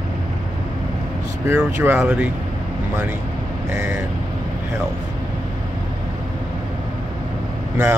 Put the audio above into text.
Spirituality, money, and health. Now,